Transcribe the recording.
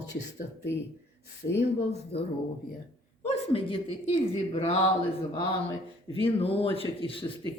Чистоти, символ здоров'я. Ось ми, діти, і зібрали з вами віночок із шести.